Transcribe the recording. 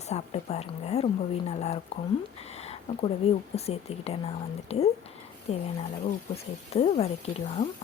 சாப்பிட்டு பாருங்கள், ரொம்பவே நல்லாயிருக்கும். கூடவே உப்பு சேர்த்துக்கிட்டேன் நான் வந்துட்டு தேவையான அளவு உப்பு சேர்த்து வதக்கிடலாம்.